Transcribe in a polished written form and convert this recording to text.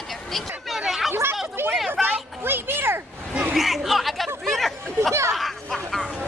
You have to beat her, right? Wait, beat her. Oh, I gotta beat her? Yeah.